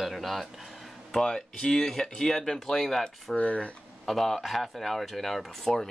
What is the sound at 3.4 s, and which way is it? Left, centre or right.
Speech, left.